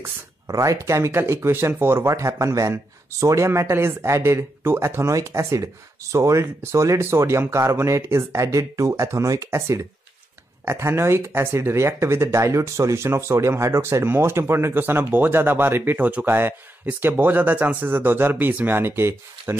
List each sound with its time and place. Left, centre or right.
0.5 s speech: right